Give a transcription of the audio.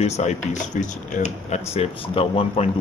IP switch accepts the 1.2